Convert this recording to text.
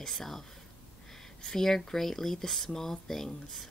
Thyself. Fear greatly the small things.